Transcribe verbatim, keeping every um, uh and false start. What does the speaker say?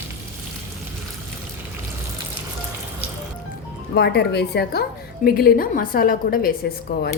Water వేసాక మిగిలిన మసాలా కూడా వేసేసుకోవాలి.